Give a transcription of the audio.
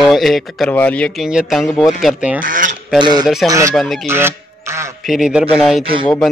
एक करवा लिया क्योंकि ये तंग बहुत करते हैं। पहले उधर से हमने बंद की है, फिर इधर बनाई थी वो बंद।